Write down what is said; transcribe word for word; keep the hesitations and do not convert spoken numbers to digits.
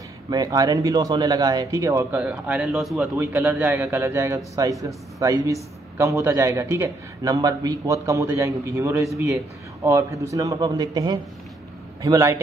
में आयरन भी लॉस होने लगा है, ठीक है। और आयरन लॉस हुआ तो वही कलर जाएगा, कलर जाएगा तो साइज साइज भी कम होता जाएगा, ठीक है, नंबर भी बहुत कम होते जाएंगे क्योंकि हीमोरेज भी है। और फिर दूसरे नंबर पर अपन देखते हैं हिमोलाइटिक।